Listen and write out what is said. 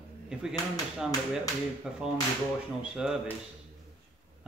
If we can understand that we perform devotional service.